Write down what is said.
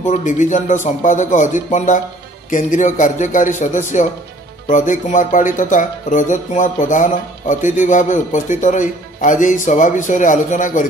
ଡିଭିଜନର ସମ୍ପାଦକ ଅଜିତ ପଣ୍ଡା, କେନ୍ଦ୍ରୀୟ କାର୍ଯ୍ୟକାରୀ ସଦସ୍ୟ ପ୍ରଦୀପ କୁମାର ପାଢ଼ୀ ତଥା ରଜତ କୁମାର ପ୍ରଧାନ ଅତିଥି ଭାବେ ଉପସ୍ଥିତ ରହି ଆଜି ଏହି ସଭା ବିଷୟରେ ଆଲୋଚନା କରିଥିଲେ।